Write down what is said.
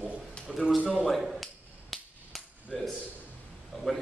But there was no like this. When